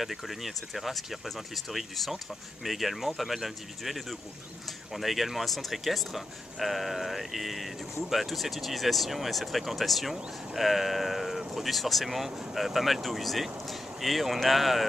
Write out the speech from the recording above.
Des colonies, etc., ce qui représente l'historique du centre, mais également pas mal d'individuels et de groupes. On a également un centre équestre et du coup, toute cette utilisation et cette fréquentation produisent forcément pas mal d'eau usée. Et on a